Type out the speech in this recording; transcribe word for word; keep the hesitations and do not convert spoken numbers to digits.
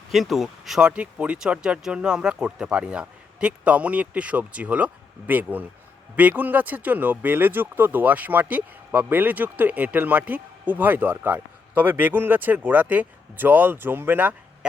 কিন্তু সঠিক পরিচর্যার জন্য আমরা করতে পারি না। ঠিক তেমনই একটি সবজি হলো বেগুন। বেগুন গাছের জন্য বেলেযুক্ত দোআঁশ মাটি বা বেলেযুক্ত এঁটেল মাটি উভয় দরকার। তবে বেগুন গাছের গোড়াতে জল জমবে না।